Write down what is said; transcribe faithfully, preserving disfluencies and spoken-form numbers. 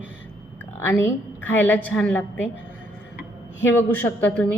आणि खायला छान लागते. हे बघू शकता तुम्ही.